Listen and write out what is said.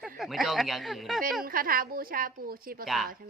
ไม่ต้องอย่างอื่น เป็นคาถาบูชาปู่ชีปะขาวใช่ไหม